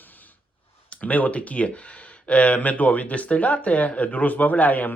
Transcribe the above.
Ми отакі медові дистиляти розбавляємо.